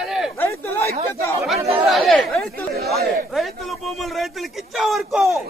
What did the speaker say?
రైతుల ఐక్యత, రైతుల భూములు రైతులకు ఇచ్చే వరకు.